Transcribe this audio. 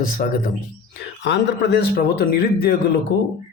స్వాగతం. ఆంధ్రప్రదేశ్ ప్రభుత్వ నిరుద్యోగులకు